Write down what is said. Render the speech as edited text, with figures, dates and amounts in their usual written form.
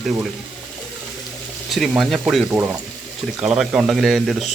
അടിപൊളി. ഇച്ചിരി മഞ്ഞപ്പൊടി ഇട്ട് കൊടുക്കണം. ഇച്ചിരി കളറൊക്കെ ഉണ്ടെങ്കിലേ അതിന്റെ ഒരു.